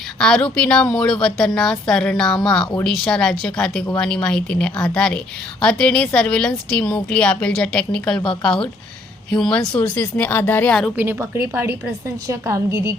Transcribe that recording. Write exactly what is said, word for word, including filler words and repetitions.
આરોપીના મૂળ વતનના સરનામા ઓડિશા રાજ્ય ખાતે હોવાની માહિતીને આધારે અત્રેની સર્વેલન્સ ટીમ મોકલી આપેલ, જ્યાં technical workout, human સોર્સિસને આધારે આરોપીને પકડી પાડી પ્રશંસનીય કામગીરી.